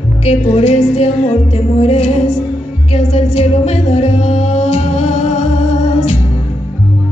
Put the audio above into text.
Que por este amor te mueres, que hasta el cielo me darás.